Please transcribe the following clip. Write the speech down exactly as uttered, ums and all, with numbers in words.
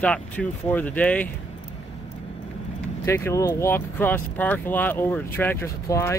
Stop two for the day. Taking a little walk across the parking lot over to Tractor Supply.